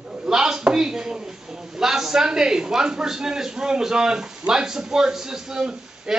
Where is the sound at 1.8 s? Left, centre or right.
Centre.